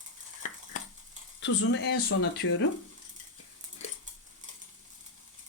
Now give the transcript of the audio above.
Tuzunu en son atıyorum.